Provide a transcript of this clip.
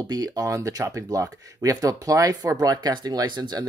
Be on the chopping block. We have to apply for a broadcasting license, and